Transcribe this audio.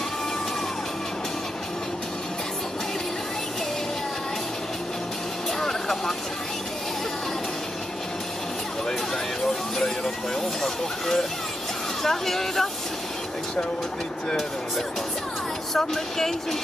Oh, dat gaat makkelijk. De wegen zijn hier wel iets breder dan bij ons, maar toch. Zagen jullie dat? Ik zou het niet doen, zeg maar. Sander, Kees en